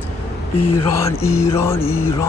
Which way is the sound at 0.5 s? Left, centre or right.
Left.